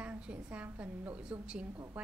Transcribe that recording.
Chuyển sang phần nội dung chính của.